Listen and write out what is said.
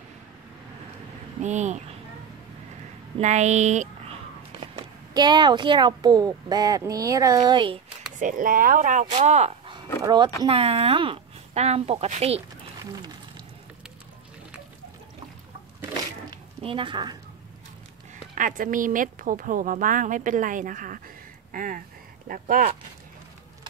นี่ ใน แก้วที่เราปลูกแบบนี้เลย เสร็จแล้วเราก็ รดน้ำตามปกติ นี่นะคะ อาจจะมีเม็ดโผล่มาบ้างไม่เป็นไรนะคะ แล้วก็